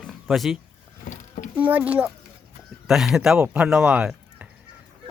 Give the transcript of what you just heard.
પછી? મોડિયો. તારા પપ્પાનું નામ આવે.